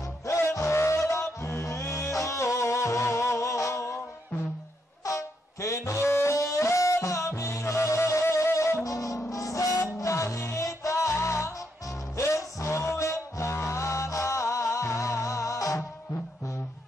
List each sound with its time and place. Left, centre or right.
0.3 s music: left
5.0 s music: left